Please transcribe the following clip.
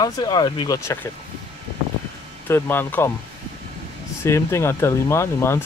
I say, alright, we go check it. Third man come. Same thing I tell the man. The man.